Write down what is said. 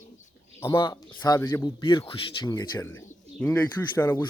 Ama sadece bu bir kuş için geçerli. Günde 2-3 tane kuş.